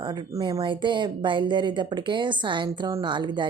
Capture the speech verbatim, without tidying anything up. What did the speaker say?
మేమైతే బయలుదేరేటప్పటికే సాయంత్రం నాలుగు దాటి.